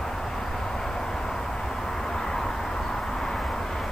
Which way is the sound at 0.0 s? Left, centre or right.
Centre.